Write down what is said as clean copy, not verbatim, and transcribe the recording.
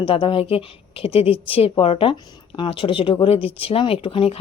দাদাভাইকে খেতে দিচ্ছি পরোটা, ছোটো ছোটো করে দিচ্ছিলাম একটুখানি।